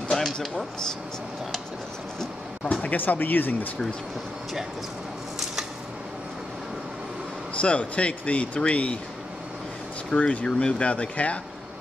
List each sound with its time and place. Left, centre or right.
0.1 s speech: centre
2.1 s a sound: left
2.8 s speech: left
7.5 s speech: left
10.4 s speech: left